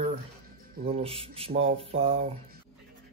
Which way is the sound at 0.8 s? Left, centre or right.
Centre.